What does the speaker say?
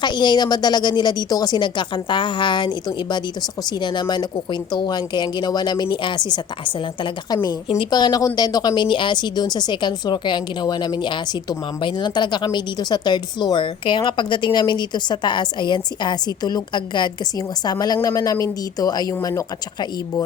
Kaingay naman talaga nila dito kasi nagkakantahan. Itong iba dito sa kusina naman nagkukwentuhan. Kaya ang ginawa namin ni Asi, sa taas na lang talaga kami. Hindi pa nga nakontento kami ni Asi doon sa second floor. Kaya ang ginawa namin ni Asi, tumambay na lang talaga kami dito sa third floor. Kaya nga pagdating namin dito sa taas, ayan si Asi tulog agad kasi yung kasama lang naman namin dito ay yung manok at saka ibon.